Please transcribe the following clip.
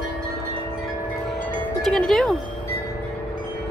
What you gonna do?